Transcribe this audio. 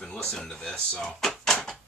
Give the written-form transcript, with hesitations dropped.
Been listening to this, so.